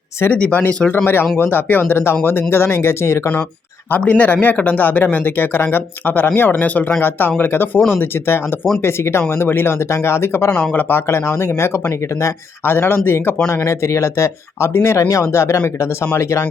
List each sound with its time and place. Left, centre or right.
0.3 s speech: centre
1.0 s speech: left
4.0 s speech: left
13.7 s speech: left